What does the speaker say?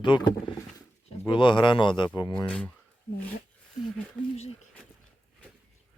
Док була Гранада, по-моєму. Може, я не пам'ятаю вже які.